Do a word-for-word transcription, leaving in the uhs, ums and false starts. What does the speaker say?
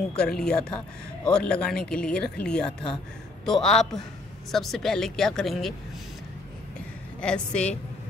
कर लिया था और लगाने के लिए रख लिया था। तो आप सबसे पहले क्या करेंगे, ऐसे।